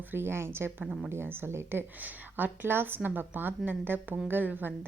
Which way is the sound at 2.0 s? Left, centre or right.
Right.